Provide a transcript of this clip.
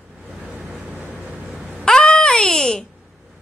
¡Ay!